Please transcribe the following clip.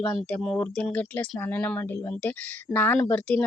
3 ದಿನಗಟ್ಟಲೆ ಸ್ನಾನನೇ ಮಾಡಿಲ್ವಂತೆ. ನಾನು ಬರ್ತೀನಿ.